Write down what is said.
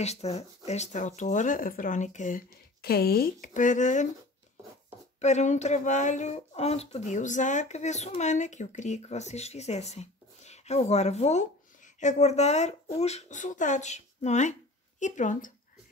Esta autora, a Verónica Cake, para um trabalho onde podia usar cabeça humana, que eu queria que vocês fizessem. Agora vou aguardar os resultados, não é? E pronto.